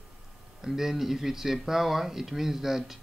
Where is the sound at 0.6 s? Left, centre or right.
Centre.